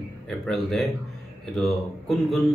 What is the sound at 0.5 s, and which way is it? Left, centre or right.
A man's voice, centre.